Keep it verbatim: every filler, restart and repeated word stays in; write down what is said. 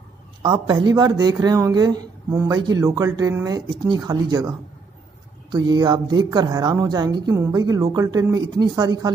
आप पहली बार देख रहे होंगे मुंबई की लोकल ट्रेन में इतनी खाली जगह, तो ये आप देखकर हैरान हो जाएंगे कि मुंबई की लोकल ट्रेन में इतनी सारी खाली।